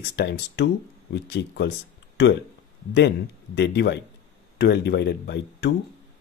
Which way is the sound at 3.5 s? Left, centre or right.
Left.